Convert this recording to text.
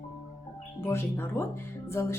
Божий народ залишився.